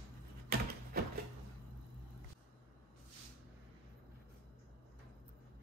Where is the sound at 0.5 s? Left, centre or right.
Right.